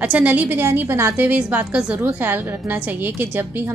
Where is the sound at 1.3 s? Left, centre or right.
Right.